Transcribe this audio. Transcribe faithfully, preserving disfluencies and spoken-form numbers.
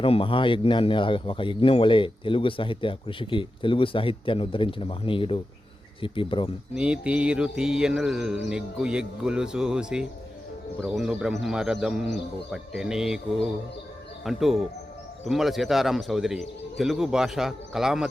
మహాయజ్ఞాన్ని ఒక యజ్ఞం వలె తెలుగు సాహిత్య కృషికి తెలుగు సాహిత్యాన్ని ఉద్ధరించిన మహనీయుడు సిపి బ్రౌన్. నీ తీరు తీయనల్ నిగ్గు ఎగ్గులు చూసి బ్రౌను బ్రహ్మరథంబు పట్టె నీకు అంటూ తుమ్మల సీతారామ చౌదరి తెలుగు భాష కళామ.